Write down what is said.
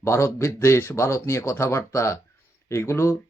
ভারত বিদ্বেষ, ভারত নিয়ে কথাবার্তা, এগুলো।